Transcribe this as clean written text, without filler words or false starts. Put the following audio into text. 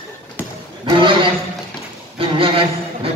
Villegas. Villegas.